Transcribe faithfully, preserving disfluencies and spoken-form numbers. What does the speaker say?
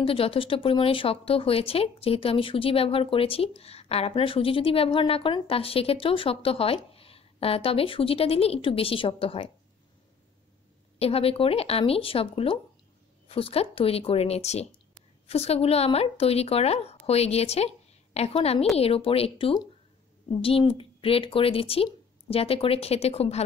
কিন্তু যথেষ্ট পরিমাণে শক্ত হয়েছে, যেহেতু আমি সুজি ব্যবহার করেছি। আর আপনারা সুজি যদি ব্যবহার না করেন তা সেক্ষেত্রেও শক্ত হয়, তবে সুজিটা দিলে একটু বেশি শক্ত হয়। এভাবে করে আমি সবগুলো ফুচকা তৈরি করে নিয়েছি। ফুচকাগুলো আমার তৈরি করা হয়ে গিয়েছে। এখন আমি এর ওপরে একটু ডিম গ্রেট করে দিচ্ছি, যাতে করে খেতে খুব ভালো।